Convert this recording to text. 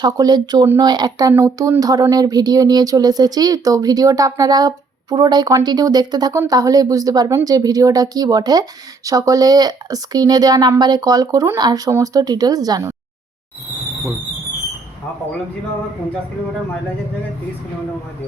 সকলের জন্য একটা নতুন ধরনের ভিডিও নিয়ে চলে এসেছি। তো ভিডিওটা আপনারা পুরোটাই কন্টিনিউ দেখতে থাকুন, তাহলেই বুঝতে পারবেন যে ভিডিওটা কি বটে। সকলে স্ক্রিনে দেওয়া নাম্বারে কল করুন আর সমস্ত ডিটেলস জানুন। আমার প্রবলেম ছিল, আমার 50 কিলোমিটার মাইলেজের জায়গায় 30 কিলোমিটার মাইলেজ।